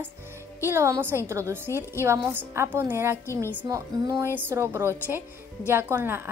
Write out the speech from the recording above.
Y lo vamos a introducir y vamos a poner aquí mismo nuestro broche ya con la